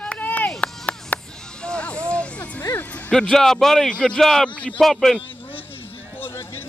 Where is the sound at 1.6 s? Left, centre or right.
Centre.